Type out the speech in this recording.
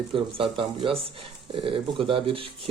Yapıyorum zaten bu yaz. Bu kadar bir.